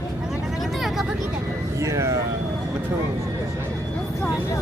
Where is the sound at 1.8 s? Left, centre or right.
Right.